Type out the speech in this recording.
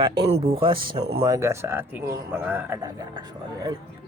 Kain bukas ng umaga sa ating mga alaga. So ayan.